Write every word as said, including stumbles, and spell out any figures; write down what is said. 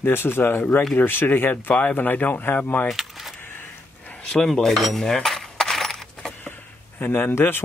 This is a regular City Head five, and I don't have my Slimblade in there. And then this